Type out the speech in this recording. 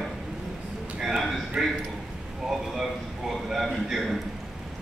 And I'm just grateful for all the love and support that I've been given.